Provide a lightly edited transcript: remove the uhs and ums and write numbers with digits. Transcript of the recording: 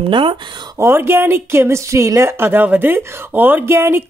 organic கெமிஸ்ட்ரியில், அதாவது organic